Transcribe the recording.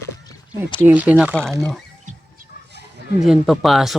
Ito yung pinaka ano. Diyan papasok.